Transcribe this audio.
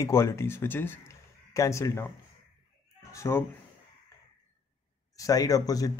Inequalities, which is cancelled now. So side opposite.